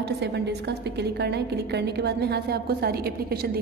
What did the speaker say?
7 days का, उस पर क्लिक करना है। क्लिक करने के बाद में यहाँ से आपको सारी एप्लीकेशन।